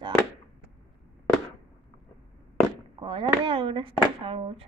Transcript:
Koita vielä uudestaan, jos haluat.